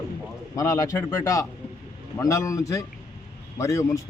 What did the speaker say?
మన లక్షెట్టిపేట మండలం నుంచి మరియు మున్సిపల్.